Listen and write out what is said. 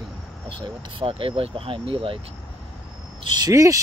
I was like, what the fuck? Everybody's behind me, like, sheesh.